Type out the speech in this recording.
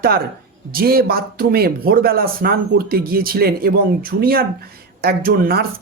যে বাথরুমে ভোরবেলা স্নান করতে গিয়েছিলেন এবং জুনিয়র একজন নার্স।